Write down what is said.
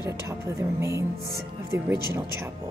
Atop of the remains of the original chapel.